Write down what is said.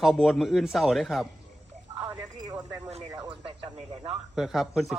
เข้าโบสถ์มื้ออื่นเช้าเด้ครับ เอา เดี๋ยวพี่โอนไปมื้อนี้แหละ โอนไปตอนนี้แหละเนาะ เพื่อครับ เพิ่นสิ